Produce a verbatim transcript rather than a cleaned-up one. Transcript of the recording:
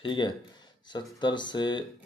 ठीक है, सत्तर से।